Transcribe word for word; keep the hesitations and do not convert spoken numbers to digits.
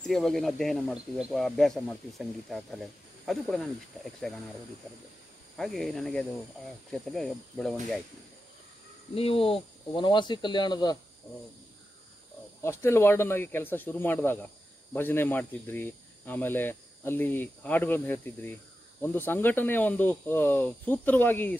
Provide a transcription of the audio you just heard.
ಶಾಸ್ತ್ರೀಯವಾಗಿ ನಾವು ಅಧ್ಯಯನ ಮಾಡ್ತೀವಿ ಅಥವಾ ಅಭ್ಯಾಸ ಮಾಡ್ತೀವಿ ಸಂಗೀತ, ಕಲೆ, ಅದು ಕೂಡ ನನಗಿಷ್ಟ, ಯಕ್ಷಗಾನ ಇರ್ಬೋದು ಈ ಥರದ್ದು. ಹಾಗೆ ನನಗೆ ಅದು ಆ ಕ್ಷೇತ್ರದಲ್ಲಿ ಬೆಳವಣಿಗೆ ಆಯಿತು. ನೀವು ವನವಾಸಿ ಕಲ್ಯಾಣದ ಹಾಸ್ಟೆಲ್ ವಾರ್ಡನ್ ಆಗಿ ಕೆಲಸ ಶುರು ಮಾಡಿದಾಗ ಭಜನೆ ಮಾಡ್ತಿದ್ರಿ, ಆಮೇಲೆ ಅಲ್ಲಿ ಹಾಡುಗಳನ್ನು ಹೇಳ್ತಿದ್ರಿ. ಒಂದು ಸಂಘಟನೆಯ ಒಂದು ಸೂತ್ರವಾಗಿ.